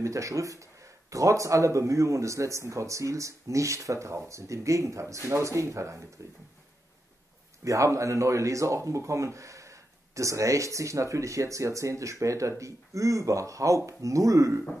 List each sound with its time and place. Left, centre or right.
0.0 s speech: right
7.6 s speech: right